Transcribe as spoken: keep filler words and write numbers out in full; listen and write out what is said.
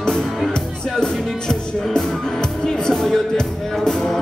Sells you nutrition, keeps all your dead hair.